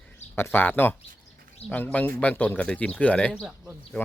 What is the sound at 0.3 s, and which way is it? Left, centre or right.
Speech, left.